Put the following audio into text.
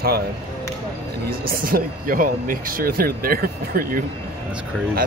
Time. And he's just like, yo, I'll make sure they're there for you. That's crazy.